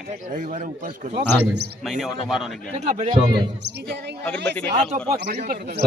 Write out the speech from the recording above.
રવિવારે ઉપવાસ કરો. હા, મહિને ઓટો મારો ને ગયા. અગરબત્તી બે ચાલુ કરો.